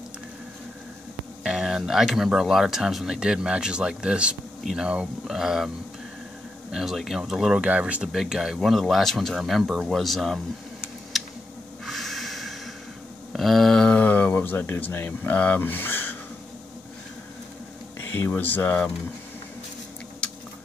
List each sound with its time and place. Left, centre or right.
1.4 s speech: centre
6.7 s speech: centre
8.1 s speech: centre
11.1 s a sound: centre
11.8 s snort: centre
13.3 s speech: centre; by 16.2 s left
18.1 s speech: left